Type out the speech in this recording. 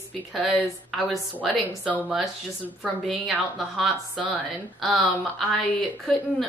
because I was sweating so much just from being out in the hot sun. I couldn't